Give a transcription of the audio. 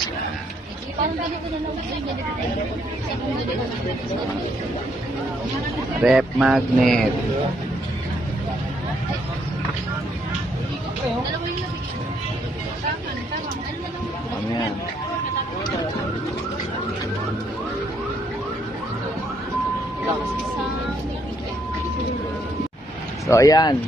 Parang ganito na lang. Ref magnet. Ano yan? So, ayan.